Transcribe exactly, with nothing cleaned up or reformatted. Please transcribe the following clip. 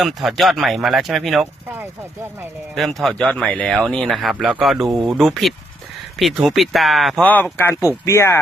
ริ่มถอดยอดใหม่มาแล้วใช่ไหมพี่นก ใช่ถอดยอดใหม่แล้ว เริ่มถอดยอดใหม่แล้วนี่นะครับ แล้วก็ดูดูผิด ผิดหูผิดตา เพราะการปลูกเบี้ย